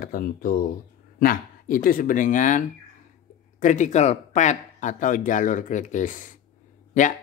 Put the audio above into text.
Tertentu. Nah, itu disebut dengan critical path atau jalur kritis. Ya.